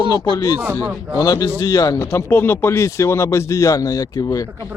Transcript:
Повно поліції, вона бездіяльна. Там повно поліції, вона бездіяльна, як і ви.